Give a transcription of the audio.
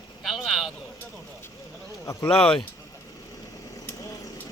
Akhula oi.